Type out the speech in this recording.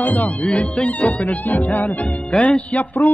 Y se encoge en el cinchar que se.